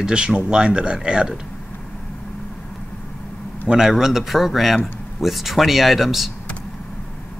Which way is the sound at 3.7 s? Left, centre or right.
Centre.